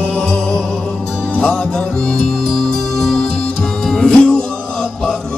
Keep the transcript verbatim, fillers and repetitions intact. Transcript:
Вела.